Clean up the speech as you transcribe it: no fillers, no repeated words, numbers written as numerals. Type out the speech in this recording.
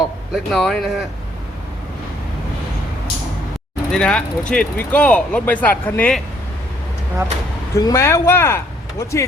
อกเล็กน้อยนะฮะ นี่นะฮะหัวฉีดวิโก้รถบริษัทคันนี้ นะครับ ถึงแม้ว่าหัวฉีด